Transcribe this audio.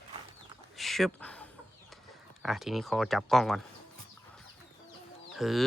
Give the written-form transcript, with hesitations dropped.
ชึบ อ่ะ ทีนี้ขอจับกล้องก่อน